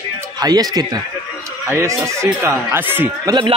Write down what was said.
Highest कितना? Highest 80 का है। 80 मतलब।